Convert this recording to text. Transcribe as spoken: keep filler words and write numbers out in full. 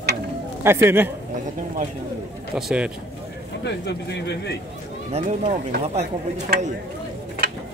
É fêmea, né? É, já tem um machinho ali. Tá certo. Não é meu não, primo. O rapaz comprou disso aí.